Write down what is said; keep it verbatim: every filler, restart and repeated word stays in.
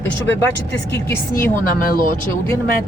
Щоб бачити, скільки снігу намело, чи один метр.